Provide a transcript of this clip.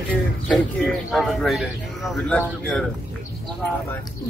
Thank you. Have a great day. Good luck together. Bye bye.